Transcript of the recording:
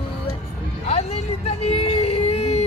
Allez l'Italie!